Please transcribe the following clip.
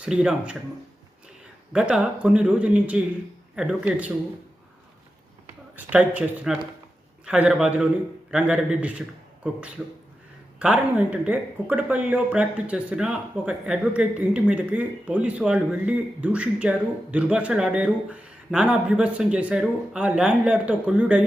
శ్రీరామ్ శర్మ. గత కొన్ని రోజుల నుంచి అడ్వకేట్స్ స్ట్రైక్ చేస్తున్నారు హైదరాబాద్లోని రంగారెడ్డి డిస్ట్రిక్ట్ కోర్ట్స్లో. కారణం ఏంటంటే, కూకట్పల్లిలో ప్రాక్టీస్ చేస్తున్న ఒక అడ్వకేట్ ఇంటి మీదకి పోలీసు వాళ్ళు వెళ్ళి దూషించారు, దుర్భాషలు ఆడారు, నానా బీభత్సం చేశారు. ఆ ల్యాండ్ లార్డ్తో కొల్లుడై.